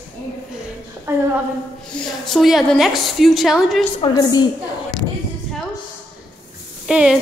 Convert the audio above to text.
And an oven. So yeah, the next few challenges are gonna be in this house and.